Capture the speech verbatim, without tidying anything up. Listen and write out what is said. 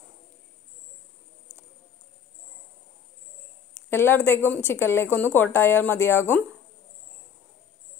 എല്ലായിടത്തേക്കും ചിക്കനിലേക്കൊന്ന് കോട്ടായാൽ മതിയാകും.